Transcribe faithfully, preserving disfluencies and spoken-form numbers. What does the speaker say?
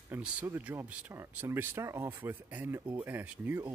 And so the job starts, and we start off with N O S, New